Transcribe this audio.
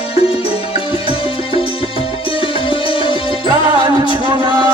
লাঞ্ছনা।